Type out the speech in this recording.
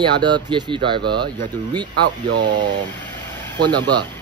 Other PHV driver, you have to read out your phone number.